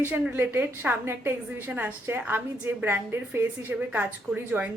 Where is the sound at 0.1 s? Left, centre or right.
Right.